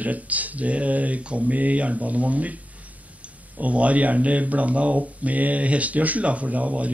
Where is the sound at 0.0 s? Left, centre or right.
Right.